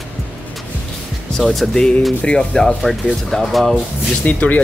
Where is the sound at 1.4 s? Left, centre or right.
Centre.